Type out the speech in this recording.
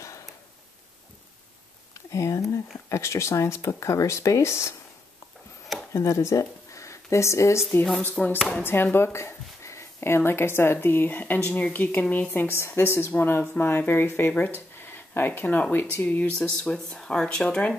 And extra science book cover space. And that is it. This is the Homeschooling Science Handbook. And like I said, the engineer geek in me thinks this is one of my very favorite. I cannot wait to use this with our children.